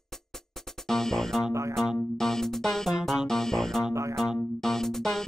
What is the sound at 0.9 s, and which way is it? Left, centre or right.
Music, centre.